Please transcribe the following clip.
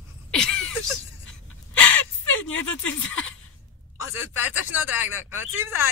És szétnyílt a cipzár. Az 5 perces nadrágnak a cipzár.